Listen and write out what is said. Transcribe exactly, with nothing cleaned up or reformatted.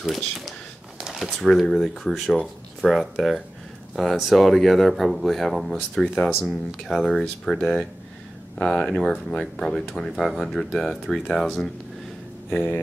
Which that's really, really crucial for out there. Uh, so altogether, I probably have almost three thousand calories per day, uh, anywhere from like probably twenty-five hundred to three thousand. And